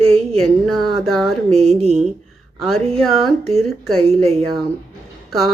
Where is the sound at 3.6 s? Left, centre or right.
Centre.